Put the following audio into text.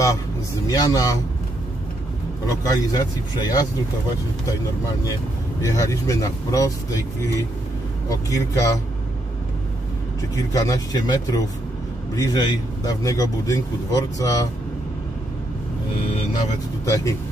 Zmiana lokalizacji przejazdu, to właśnie tutaj normalnie jechaliśmy na wprost, w tej chwili o kilka czy kilkanaście metrów bliżej dawnego budynku dworca. Nawet tutaj